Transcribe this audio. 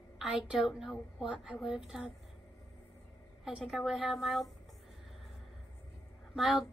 I don't know what I would have done. I think I would have had mild